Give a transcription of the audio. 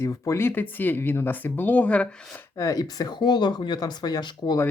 В політиці, він у нас і блогер, і психолог, у нього там своя школа.